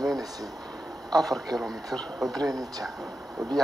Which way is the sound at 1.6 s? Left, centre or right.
Centre.